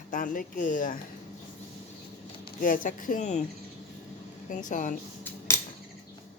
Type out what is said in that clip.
ตามด้วยเกลือ เกลือสักครึ่งช้อน